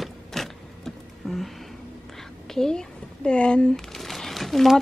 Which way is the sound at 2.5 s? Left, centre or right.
Centre.